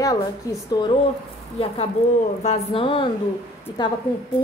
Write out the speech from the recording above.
Que estourou e acabou vazando e tava com